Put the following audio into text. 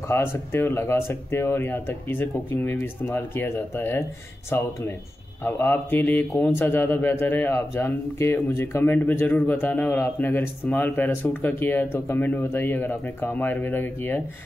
खा सकते हो, लगा सकते हो और यहाँ तक इसे कुकिंग में भी इस्तेमाल किया जाता है साउथ में। अब आपके लिए कौन सा ज़्यादा बेहतर है आप जान के मुझे कमेंट में ज़रूर बताना। और आपने अगर इस्तेमाल पैरासूट का किया है तो कमेंट में बताइए, अगर आपने कामा आयुर्वेदा का किया है।